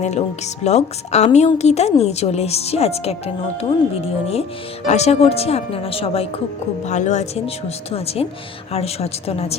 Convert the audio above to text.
অঙ্কিস blogs. আমি অঙ্কিতা নিয়ে চলে এসেছি আজকে একটা নতুন ভিডিও নিয়ে। আশা করছি আপনারা সবাই খুব খুব ভালো আছেন, সুস্থ আছেন আর সচেতন আছেন।